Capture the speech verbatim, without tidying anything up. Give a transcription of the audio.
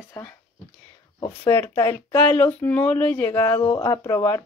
Esa oferta. El Kalos no lo he llegado a probar.